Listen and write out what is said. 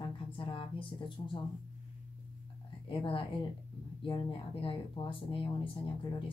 감사라 헤세드 충성 에바다 엘 열매 아비가일 보아스 내 영혼의 선양 글로리.